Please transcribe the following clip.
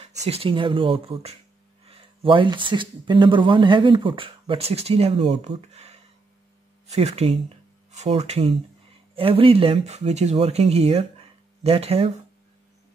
16 have no output. While pin number 1 have input, but 16 have no output. 15, 14. Every lamp which is working here, that have